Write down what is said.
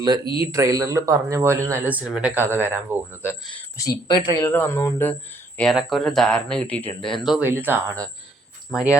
ഈ ട്രെയിലറിൽ പറഞ്ഞ പോലെ നല്ല സിനിമയുടെ കഥ വരാൻ പോകുന്നത്. പക്ഷെ ഇപ്പോൾ ഈ ട്രെയിലർ വന്നുകൊണ്ട് ഏറെക്കുറെ ധാരണ കിട്ടിയിട്ടുണ്ട്, എന്തോ വലുതാണ്. മര്യാദ.